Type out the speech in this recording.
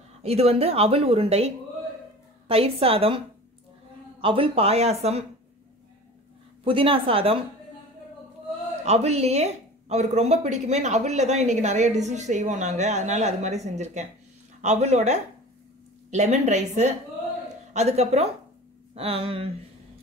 இது வந்து அவல் உருண்டை, தயிர் சாதம், அவல் பாயாசம், புதினா சாதம். அவல்லையே அவருக்கு ரொம்ப பிடிக்குமே, அவலில் தான் இன்றைக்கி நிறைய டிஷ்ஷஸ் செய்வோம் நாங்கள், அதனால் அது மாதிரி செஞ்சுருக்கேன். அவலோட லெமன் ரைஸு, அதுக்கப்புறம்.